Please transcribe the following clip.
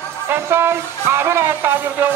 现在下面来踏入。